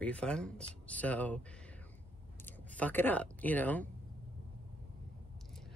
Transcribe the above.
Refunds. So fuck it up, you know?